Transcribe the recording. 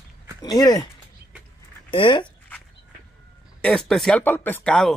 Mire, especial para el pescado.